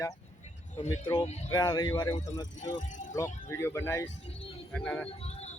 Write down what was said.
તો મિત્રો, ગયા રવિવારે હું તમને બીજો બ્લોગ વિડીયો બનાવીશ અને.